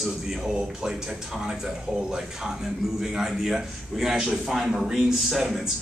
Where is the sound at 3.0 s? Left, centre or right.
Centre.